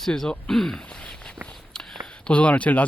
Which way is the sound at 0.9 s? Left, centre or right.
Left.